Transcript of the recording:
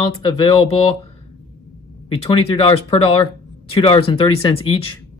Available be $23 per dollar, $2.30 each.